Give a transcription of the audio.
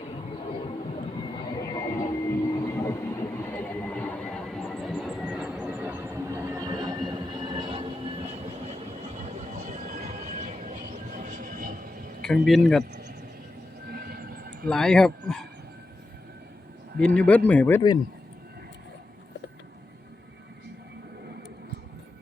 เครื่องบินก็ หลายครับ บินอยู่เบิดมื้อเบิดเว็น